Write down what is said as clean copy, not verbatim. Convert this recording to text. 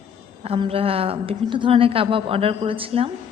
আমরা বিভিন্ন ধরনের কাবাব অর্ডার করেছিলাম।